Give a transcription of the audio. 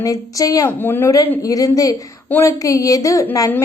நிச்சயம் உன்னுடன் இருந்து உனக்கு எது நன்மை.